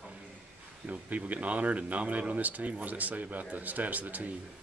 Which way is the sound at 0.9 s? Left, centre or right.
Right.